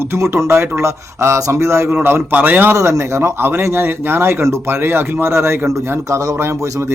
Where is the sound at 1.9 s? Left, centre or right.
Right.